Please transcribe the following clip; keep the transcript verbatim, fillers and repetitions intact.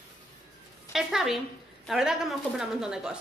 Está bien. La verdad que hemos comprado un montón de cosas.